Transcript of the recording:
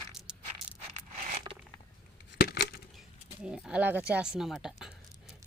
అలాగ చేస్తున్నమాట.